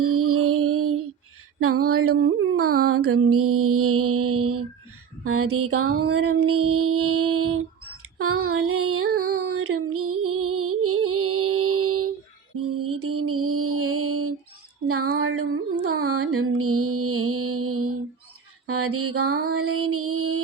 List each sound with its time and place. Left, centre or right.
0.0 s music: right
1.6 s mantra: right
8.2 s music: right
14.8 s mantra: right